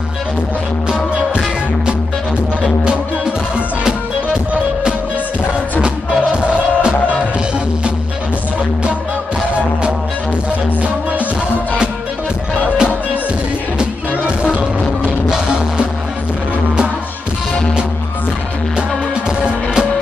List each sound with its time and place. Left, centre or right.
2.8 s music: right
6.3 s music: right
13.7 s music: right
19.4 s music: right